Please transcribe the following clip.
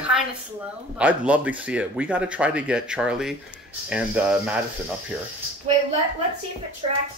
Kind of slow. But I'd love to see it. We got to try to get Charlie and Madison up here. Wait, let's see if it tracks.